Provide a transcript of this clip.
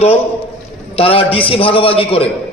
দল তারা ডিসি ভাগাভাগি করে।